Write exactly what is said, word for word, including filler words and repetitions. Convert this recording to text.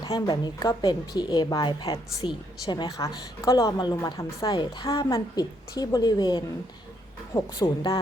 แท่งแบบนี้ก็เป็น P A buy P A T สี่ ใช่ไหมคะ ก็รอมันลงมาทำไส้ ถ้ามันปิดที่บริเวณ หกสิบ ได้